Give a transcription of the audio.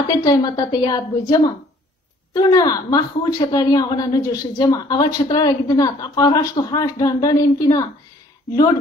ہتے ٹائمہ تتے یاد بوئے جمع۔ تو نا مہ خور ݯھتراریان غونہ نو جوݰے جمع۔ اوا ݯھترارا گیتی نا تہ پراشتو ہݰ ڈان ڈان ایم کی نا لوٹ۔